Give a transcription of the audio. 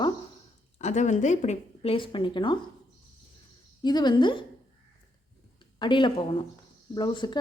அதை வந்து இப்படி ப்ளேஸ் பண்ணிக்கணும். இது வந்து அடியில் போகணும், ப்ளவுஸுக்கு.